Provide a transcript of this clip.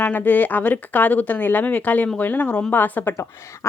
ஆனது, அவருக்கு காது குத்துனது எல்லாமே வெக்காளியம்மன் கோயிலில் நாங்கள் ரொம்ப ஆசைப்பட்டோம்.